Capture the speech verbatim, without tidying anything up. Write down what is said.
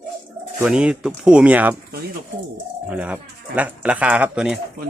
ตัวนี้ตัวผู้เมียครับ ตัวนี้ตัวผู้ เอาเลยครับและราคาครับตัวนี้ ตัว